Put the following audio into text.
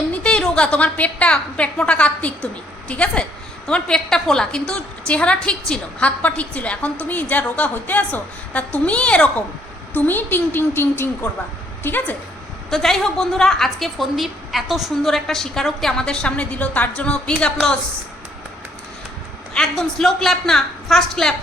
এমনিতেই রোগা, তোমার পেটটা, পেট মোটা কার্তিক তুমি, ঠিক আছে? তোমার পেটটা ফোলা, কিন্তু চেহারা ঠিক ছিল, হাত পা ঠিক ছিল। এখন তুমি যা রোগা হইতে আসো, তা তুমি এরকম, তুমি টিং টিং টিং টিং করবা, ঠিক আছে? তো যাই হোক বন্ধুরা, আজকে ফন্দীপ এত সুন্দর একটা স্বীকারোক্তি আমাদের সামনে দিল, তার জন্য বিগ অ্যাপ্লজ। একদম স্লো ক্ল্যাপ না, ফাস্ট ক্ল্যাপ।